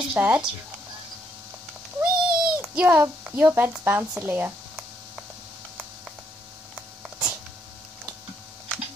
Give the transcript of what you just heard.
Bed. Whee! Your bed's bouncy, Leah.